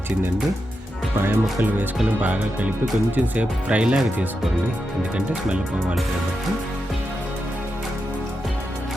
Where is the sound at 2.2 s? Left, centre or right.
Right.